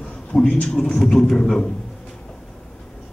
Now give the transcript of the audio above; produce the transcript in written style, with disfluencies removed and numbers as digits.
Políticos do futuro, perdão.